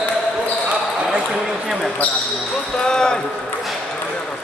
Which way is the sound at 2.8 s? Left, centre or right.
Centre.